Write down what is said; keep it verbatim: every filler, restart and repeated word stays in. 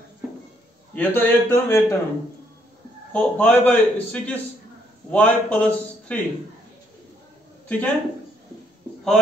ये तो एक टर्म एक term five by six y plus three, ठीक है।